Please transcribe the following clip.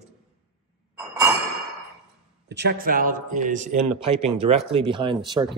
The check valve is in the piping directly behind the circular.